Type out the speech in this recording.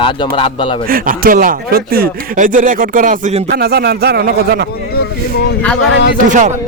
আজ আমার হাত বালা বেটা। আতলা সত্যি, এই যে রেকর্ড করা আছে কিন্তু। জানা জানা জানা নকো জানা। তুষার।